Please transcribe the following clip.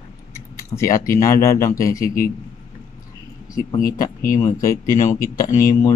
Si Ate Nala lang kay sige si pangita nimo kay di na makita nimo.